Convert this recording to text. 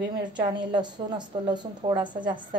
मिरच्या आणि लसूण असतो, लसूण थोडासा जास्त.